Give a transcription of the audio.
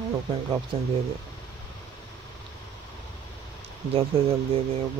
Open का option दे दे, जल्द से जल्द दे दे।